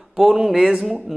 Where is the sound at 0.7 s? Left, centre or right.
Right.